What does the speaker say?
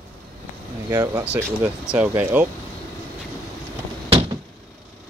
There you go, that's it with the tailgate up.